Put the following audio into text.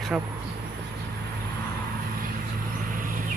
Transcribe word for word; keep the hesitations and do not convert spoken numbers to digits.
ครับ